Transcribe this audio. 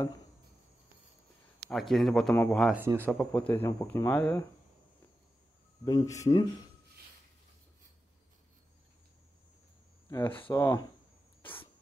Aqui a gente bota uma borrachinha só para proteger um pouquinho mais, né? Bem fino. É só.